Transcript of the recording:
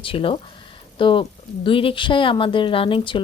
ছিল। তো দুই রিক্সায় আমাদের রানিং ছিল।